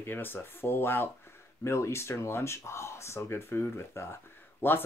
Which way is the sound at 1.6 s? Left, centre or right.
Left.